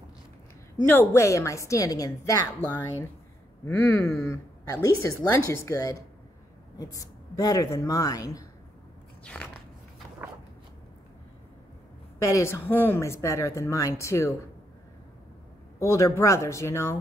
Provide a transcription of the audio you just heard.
No way am I standing in that line. At least his lunch is good. It's better than mine. Bet his home is better than mine, too. Older brothers, you know.